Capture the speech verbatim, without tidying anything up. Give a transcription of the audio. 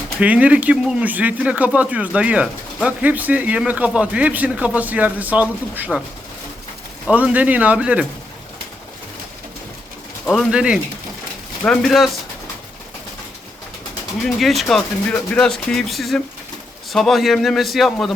Peyniri kim bulmuş? Zeytine kafa atıyoruz dayı. Bak hepsi yeme kafa atıyor. Hepsinin kafası yerde. Sağlıklı kuşlar. Alın deneyin abilerim. Alın deneyin. Ben biraz bugün geç kalktım. Bir, biraz keyifsizim. Sabah yemlemesi yapmadım.